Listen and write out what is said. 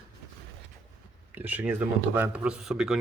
Jeszcze nie zdemontowałem, po prostu sobie go